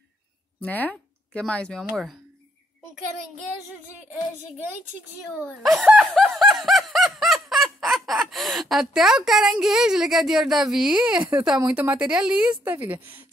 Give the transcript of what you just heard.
Né? O que mais, meu amor? Um caranguejo gigante de ouro. Até o caranguejo ele quer dinheiro, Davi. Tá muito materialista, filha.